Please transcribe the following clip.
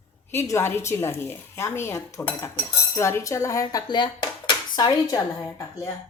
ही ज्वारीची लाही आहे, ह्या मी यात थोड्या टाकल्या. ज्वारीच्या लाह्या टाकल्या, साळीच्या लाह्या टाकल्या.